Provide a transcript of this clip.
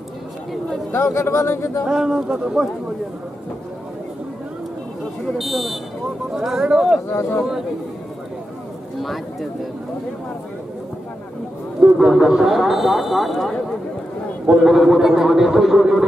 দাও।